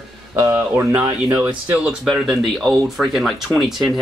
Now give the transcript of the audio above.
Or not. You know, it still looks better than the old freaking like 2010